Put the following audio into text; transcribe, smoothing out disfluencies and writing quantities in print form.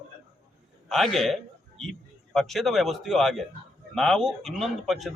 ಹಾಗೆ ಈ ಪಕ್ಷದ ವ್ಯವಸ್ಥೆಯು ಹಾಗೆ. ನಾವು ಇನ್ನೊಂದು ಪಕ್ಷದ.